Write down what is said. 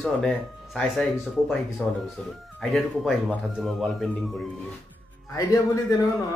নে চাই চাই শিকিছ? ক'ৰ পৰা শিকিছ মানে বস্তুটো? আইডিয়াটো ক'ৰ পৰা আহিল মাথাত যে মই ৱাল পেইণ্টিং কৰিম বুলি? আইডিয়া বুলি তেনেকুৱা নহয়।